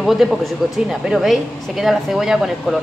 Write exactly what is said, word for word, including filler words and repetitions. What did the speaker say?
Bote porque soy cochina, pero veis, se queda la cebolla con el color.